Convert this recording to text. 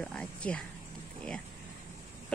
Aja gitu ya.